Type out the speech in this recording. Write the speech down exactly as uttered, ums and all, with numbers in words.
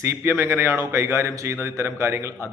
C P M എങ്ങനെയാണോ കൈകാര്യം ചെയ്യുന്നത് ഇത്തരം കാര്യങ്ങൾ.